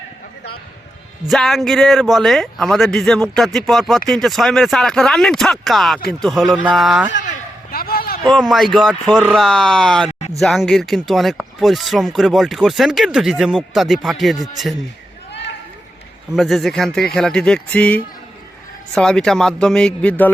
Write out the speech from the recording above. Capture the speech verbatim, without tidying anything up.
জাহাঙ্গীরের বলে আমাদের ডিজে মুক্তাদি পর পর তিনটে ছয় মেরেছে, আর একটা রানিং ছক্কা কিন্তু হলো না। Oh my God, four run. Jahangir কিন্তু অনেক পরিশ্রম করে বলটি করছেন, কিন্তু ডিজে মুক্তাদি ফাটিয়ে দিচ্ছেন। আমরা যে যেখান থেকে খেলাটি দেখছি, সাড়াবিটা মাধ্যমিক বিদ্যালয়।